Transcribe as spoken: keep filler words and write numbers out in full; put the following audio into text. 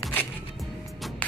(no speech)